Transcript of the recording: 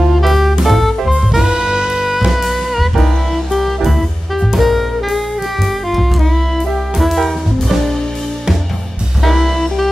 (no speech)